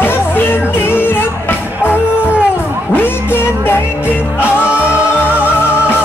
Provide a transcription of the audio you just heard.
If you need it, oh, we can make it all.